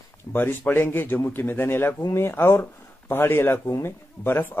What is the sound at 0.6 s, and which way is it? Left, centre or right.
Speech, left.